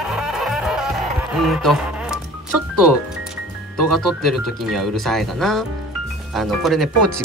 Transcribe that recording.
ちょっと動画撮ってる時にはうるさいかな。これね、ポーチ。